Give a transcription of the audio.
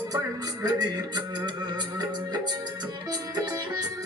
पंढरीत.